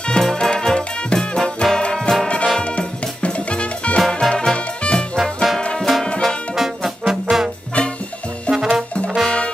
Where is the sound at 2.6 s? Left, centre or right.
Left.